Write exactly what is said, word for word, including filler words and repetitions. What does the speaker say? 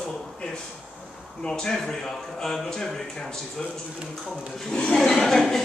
If not every uh, not every accountancy firm, because we can accommodate all.